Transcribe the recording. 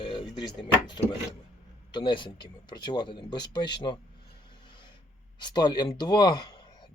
Відрізними інструментами, тонесенькими. Працювати ним безпечно. Сталь М2.